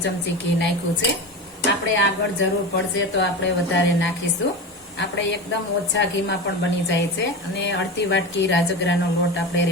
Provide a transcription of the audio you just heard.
ચમચી ઘી નાખ્યું છે. આપણે આગળ જરૂર પડશે તો આપણે વધારે નાખીશું. આપણે એકદમ ઓછા ઘીમાં પણ બની જાય છે. અને અડધી વાટકી રાજગરાનો લોટ આપણે.